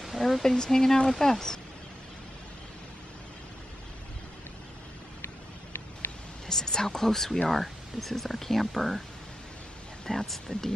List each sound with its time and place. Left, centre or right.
0.2 s speech: centre
5.2 s vehicle: left
6.4 s speech: centre
10.0 s speech: centre